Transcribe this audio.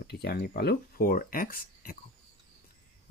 গতিকে আমি পালোঁ 4x একক।